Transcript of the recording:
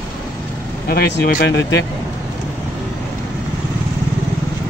Ito guys, yung 500 eh.